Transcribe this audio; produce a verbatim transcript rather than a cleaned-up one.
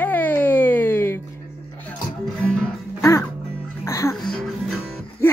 Hey. Ah. Ah.